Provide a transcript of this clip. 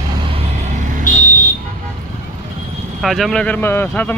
આ જામનગરમાં સાતમ.